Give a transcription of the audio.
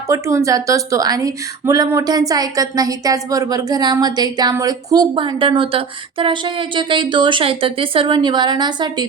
होऊन जात असतो आणि मुलं मोठ्यांचं ऐकत नाही, त्याचबरोबर घरामध्ये त्यामुळे खूप भांडण होतं. तर अशा याचे काही दोष आहेत तर ते सर्व निवारणासाठी.